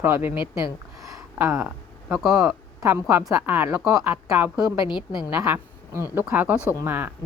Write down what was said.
พลอยไปเม็ดหนึ่ง แล้วก็ทำความสะอาดแล้วก็อัดกาวเพิ่มไปนิดหนึ่งนะคะ ลูกค้าก็ส่งมา